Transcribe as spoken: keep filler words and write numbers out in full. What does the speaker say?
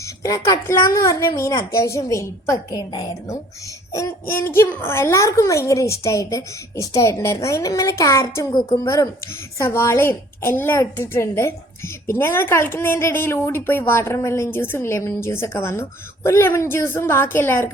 പിന്നെ കട്ട്ല എന്ന് പറഞ്ഞ മീൻ അത്യാവശ്യം വലിപ്പമൊക്കെ ഉണ്ടായിരുന്നു. എൻ- എനിക്ക് എല്ലാവർക്കും ഭയങ്കര ഇഷ്ടമായിട്ട് ഇഷ്ടമായിട്ടുണ്ടായിരുന്നു. അതിന്റെ മേലെ ക്യാരറ്റും കുക്കുംബറും സവാളയും എല്ലാം ഇട്ടിട്ടുണ്ട്. പിന്നെ ഞങ്ങൾ കളിക്കുന്നതിന്റെ ഇടയിൽ ഓടിപ്പോയി വാട്ടർ മെലൺ ജ്യൂസും ലെമൺ ജ്യൂസൊക്കെ വന്നു. ഒരു ലെമൺ ജ്യൂസും ബാക്കി എല്ലാവർക്കും.